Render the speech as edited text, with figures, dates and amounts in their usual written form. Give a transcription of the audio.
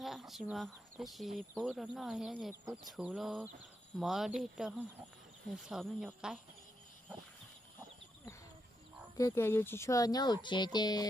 Chỉ mà tôi chỉ bố đó nó hay là bố chủ lo mở đi cho mình sợ mình nhọc cái. Thế thì yêu chỉ cho nhau chế.